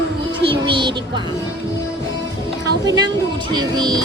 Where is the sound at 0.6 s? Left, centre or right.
Centre.